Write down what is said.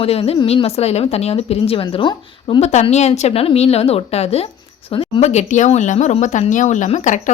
போதே வந்து மீன் மசாலா எல்லாமே தனியாக வந்து பிரிஞ்சு வந்துடும். ரொம்ப தண்ணியாக இருந்துச்சு அப்படின்னாலும் மீனில் வந்து ஒட்டாது. ஸோ வந்து ரொம்ப கெட்டியாகவும் இல்லாமல் ரொம்ப தண்ணியாகவும் இல்லாமல் கரெக்டாக.